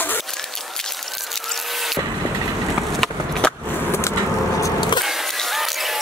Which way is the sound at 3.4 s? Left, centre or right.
Centre.